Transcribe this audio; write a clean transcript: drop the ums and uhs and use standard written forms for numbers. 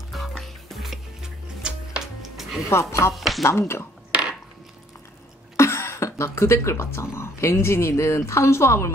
오빠 밥 남겨. 나 그 댓글 봤잖아. 뱅진이는 탄수화물.